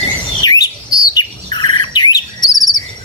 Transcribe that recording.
(no speech)